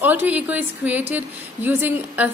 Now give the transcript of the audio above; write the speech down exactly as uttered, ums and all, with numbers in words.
Alter ego is created using a